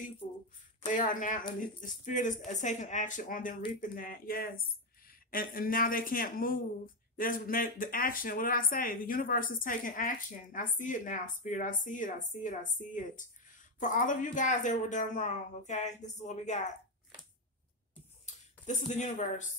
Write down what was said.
People, they are now, and the spirit is taking action on them reaping that. Yes. And now they can't move. There's the action. What did I say? The universe is taking action. I see it now, spirit. I see it. I see it. I see it. For all of you guys that were done wrong, okay? This is what we got. This is the universe.